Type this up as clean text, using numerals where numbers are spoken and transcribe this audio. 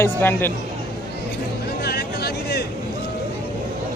Brandon.